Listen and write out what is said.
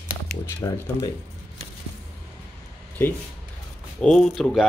Vou tirar ele também. Ok? Outro